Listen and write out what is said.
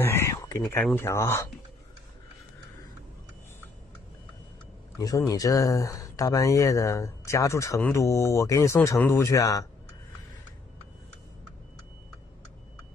哎，我给你开空调啊。你说你这大半夜的，家住成都，我给你送成都去啊？